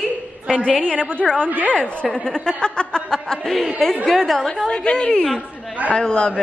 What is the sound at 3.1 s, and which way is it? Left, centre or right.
Chuckle, centre.